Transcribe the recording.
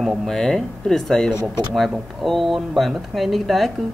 មមែឫស្សីរបស់ពុកម៉ែបងប្អូន។ បាទ នៅថ្ងៃនេះដែរគឺ